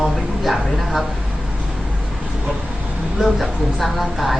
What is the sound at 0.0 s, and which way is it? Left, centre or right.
A woman's voice, centre.